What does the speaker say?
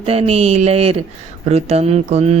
నీలైర్వృతం.